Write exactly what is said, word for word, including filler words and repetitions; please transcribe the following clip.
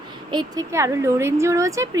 এর থেকে আরও লো রেঞ্জও রয়েছে।